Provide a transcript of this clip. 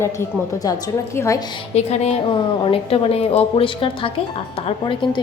ঠিক মতো, যার জন্য কি হয় এখানে অনেকটা মানে অপরিষ্কার থাকে। আর তারপরে কিন্তু।